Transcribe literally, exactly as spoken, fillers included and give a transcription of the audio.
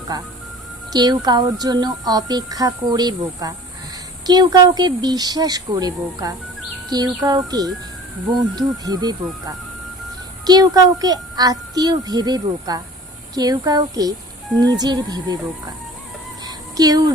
কেউ কারোর জন্য অপেক্ষা করে বোকা, কেউ কাউকে বিশ্বাস করে বোকা, কেউ কাউকে বন্ধু ভেবে বোকা, কেউ কাউকে আত্মীয় ভেবে বোকা, কেউ কাউকে নিজের ভেবে বোকা, কেউ।